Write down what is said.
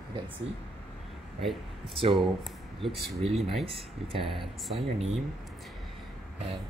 You can see, right? So looks really nice. You can sign your name and